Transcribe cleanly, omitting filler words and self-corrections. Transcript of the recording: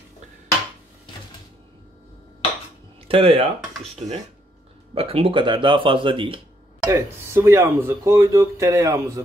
Tereyağı üstüne. Bakın bu kadar, daha fazla değil. Evet, sıvı yağımızı koyduk, tereyağımızı